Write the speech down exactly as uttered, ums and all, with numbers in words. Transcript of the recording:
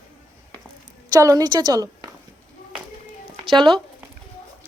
চলো নিচে চলো, চলো।